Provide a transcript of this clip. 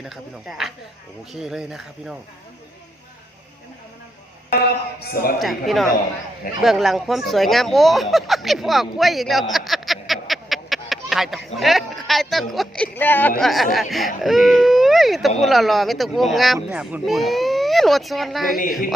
นะครับพี่น้อง โอเคเลยนะครับพี่น้อง สวัสดี จ้ะพี่น้อง เบื้องหลังความสวยงาม โอ้ย พ่อกล้วยอีกแล้ว ขายตะ ขายตะกล้วยอีกแล้ว เอ้ย ตะพูหล่อๆ มีตะพูงาม คุณแม่คุณ แม่นอดซ้อนหลาย